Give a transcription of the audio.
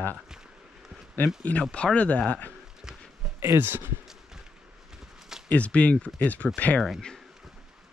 And you know, part of that is preparing.